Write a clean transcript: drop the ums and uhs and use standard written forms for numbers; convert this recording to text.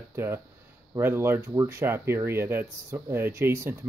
A rather large workshop area that's adjacent to